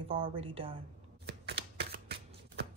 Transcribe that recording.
Already done.